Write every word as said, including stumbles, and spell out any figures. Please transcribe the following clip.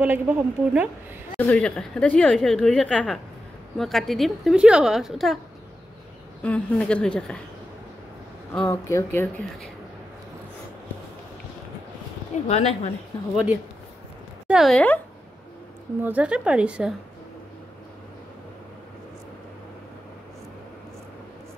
লাগিব সম্পূৰ্ণ। ধৰি থাকা, এটা থিয় হৈ থাকা, ধৰি থাকা, আহা মই কাটি দিম, তুমি থিয় হোৱা, উঠা, সেনেকৈ ধৰি থাকা। Okay okay okay okay. এই হোৱা নাই, হোৱা নাই, হ'ব দিয়া। মজাকে পাৰিছা।